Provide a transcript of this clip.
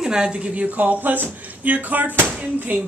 And I had to give you a call. Plus, your card from him came.